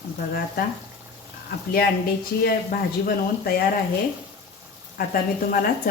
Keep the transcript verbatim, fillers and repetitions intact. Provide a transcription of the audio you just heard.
बघा, आता आपली अंड्याची भाजी बनवून तयार आहे. आता मी तुम्हाला.